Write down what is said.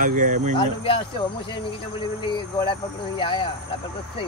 Minyak. Kalu biaso musim ni kito buleh beli rego 80 riyal yo, 80 sen.